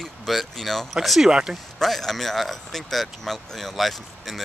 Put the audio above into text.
But you know, I can see you acting. Right. I mean, I think that my life in the